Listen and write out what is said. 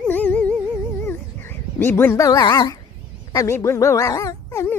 มีบุญบ่วะ มีบุญบ่วะ